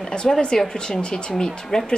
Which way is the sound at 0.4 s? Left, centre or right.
Left.